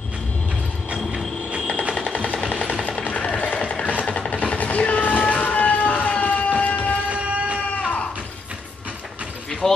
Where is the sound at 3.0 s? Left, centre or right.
Left.